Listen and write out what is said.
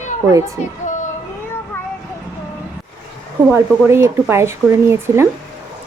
করেছি। খুব অল্প করেই একটু পায়েস করে নিয়েছিলাম।